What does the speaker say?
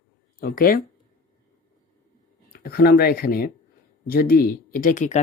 ওকে, এখন আমরা এখানে যদি এটাকে